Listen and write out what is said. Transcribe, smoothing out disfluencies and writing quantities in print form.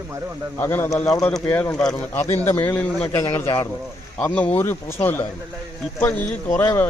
അങ്ങനെ അതല്ല, അവിടെ ഒരു പേരുണ്ടായിരുന്നു, അതിന്റെ മേളിൽ നിന്നൊക്കെ ഞങ്ങൾ ചാടുന്നു. അന്ന് ഒരു പ്രശ്നമില്ലായിരുന്നു. ഇപ്പം ഈ കുറേ